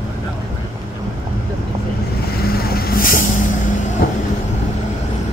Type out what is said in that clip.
Doesn't exist.